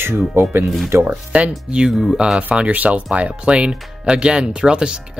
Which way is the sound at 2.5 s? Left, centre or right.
Right.